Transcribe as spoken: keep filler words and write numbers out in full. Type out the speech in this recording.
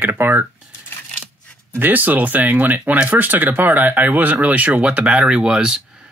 It apart. This little thing, when it when I first took it apart, I, I wasn't really sure what the battery was.